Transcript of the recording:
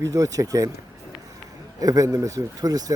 Video çeken, efendime söyleyeyim, turistler.